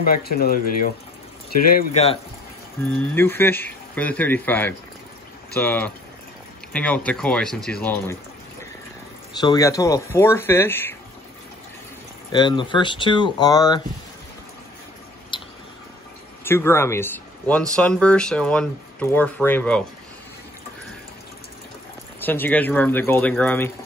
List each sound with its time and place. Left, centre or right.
0.0 s speech: left
2.8 s speech: centre
9.4 s speech: centre
12.3 s speech: centre
15.3 s a sound: centre
16.4 s speech: centre
22.2 s speech: centre